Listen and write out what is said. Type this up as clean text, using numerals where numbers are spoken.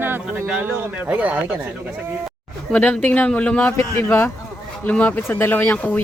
Mga naglalo, meron Halika na, halika na. Madam, tingnan mo, lumapit, di ba? Lumapit sa dalawa niyang kuya.